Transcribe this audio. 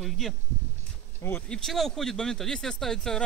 Где. Вот. И пчела уходит моментально. Если оставится.